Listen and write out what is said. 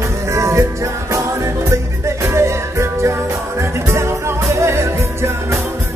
Get down on it, baby, baby. Get down on it, get down on it, get down on it.